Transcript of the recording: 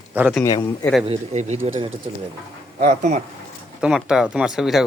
ধরো তুমি এটা এই ভিডিওটা নেটে চলে যাবে। তোমার ছবিটা।